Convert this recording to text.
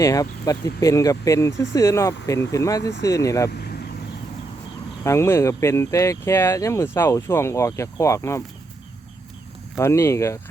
นี่ครับบัดที่เป็นก็เป็นซื่อๆเนาะเป็นขึ้นมาซื่อๆนี่แหละ บางมื้อก็เป็นแต่แค่ยามมื้อเช้าช่วงออกจากคอกเนาะ ตอนนี้ก็